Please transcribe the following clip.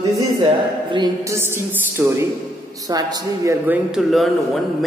This is a very interesting story. So actually we are going to learn one.